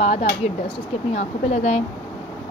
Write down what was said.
बाद आप ये डस्ट इसकी अपनी आंखों पे लगाएं।